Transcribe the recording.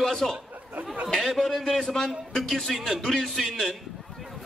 와서 에버랜드에서만 느낄 수 있는, 누릴 수 있는.